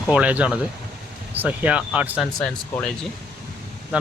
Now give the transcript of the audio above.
കോളേജാണിത്, Sahya arts and science college. ഇതാണ്.